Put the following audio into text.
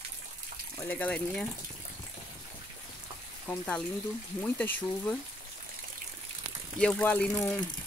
Olha, galerinha, como tá lindo, muita chuva. E eu vou ali no...